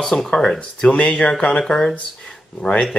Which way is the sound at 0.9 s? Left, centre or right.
Left.